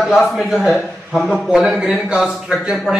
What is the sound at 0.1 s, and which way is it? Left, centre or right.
A man's voice, centre.